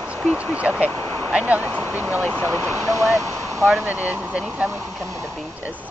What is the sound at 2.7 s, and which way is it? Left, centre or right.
Speech, right.